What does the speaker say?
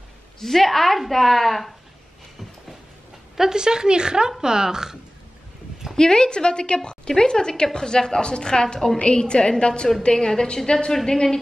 Ze Arda. Dat is echt niet grappig. Je weet wat ik heb gezegd als het gaat om eten en dat soort dingen. Dat je dat soort dingen niet